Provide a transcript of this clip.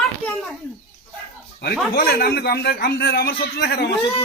মানে একটু বলেন, আপনি আমার শত্রু না, হ্যাঁ আমার শত্রু।